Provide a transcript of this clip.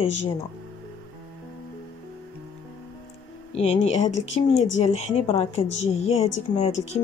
العجينة. يعني هاد الكمية ديال الحليب راه كتجي هي هذيك مع هاد الكمية.